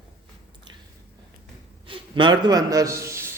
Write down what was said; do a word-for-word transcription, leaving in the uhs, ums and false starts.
Merdivenler.